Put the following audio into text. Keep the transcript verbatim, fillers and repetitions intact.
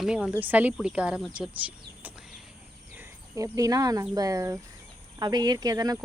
வந்து சளி பிடிக்க ஆரம்பிச்சிருச்சு. எப்படின்னா நம்ம அப்படியே இயற்கையாக தானே.